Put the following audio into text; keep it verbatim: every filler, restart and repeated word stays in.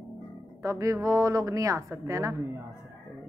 तो अभी वो लोग नहीं आ सकते हैं ना? नहीं आ सकते।